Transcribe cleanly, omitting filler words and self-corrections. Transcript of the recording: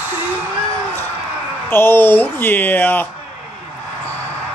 Oh, yeah.